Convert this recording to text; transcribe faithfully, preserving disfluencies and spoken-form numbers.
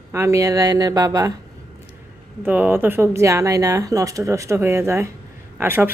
আমি আর রায়নের বাবা। তো অত সবজি আনাই না, নষ্ট টষ্ট হয়ে যায়। আর সব।